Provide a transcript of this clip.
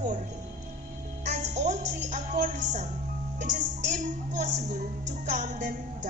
Quarreling. As all three are quarrelsome, it is impossible to calm them down.